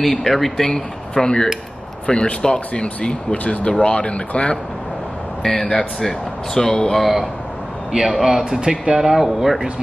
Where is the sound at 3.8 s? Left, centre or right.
Left.